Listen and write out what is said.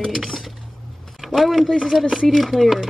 Why wouldn't places have a CD player?